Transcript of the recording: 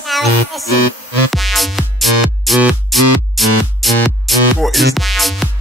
What is.